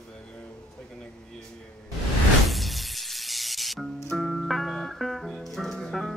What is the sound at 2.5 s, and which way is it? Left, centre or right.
Music, centre.